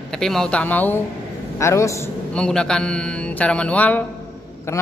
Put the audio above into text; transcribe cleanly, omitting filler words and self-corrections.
Tapi mau tak mau harus menggunakan cara manual karena